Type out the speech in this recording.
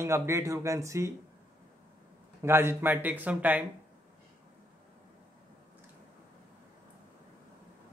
Update, you can see guys, it might take some time.